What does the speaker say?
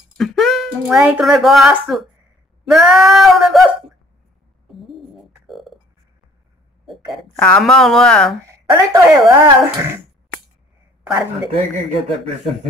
Não entra o negócio. Não, o negócio. Eu quero. A mão, Luan. Eu nem tô relando. Para de... Até que tá prestando.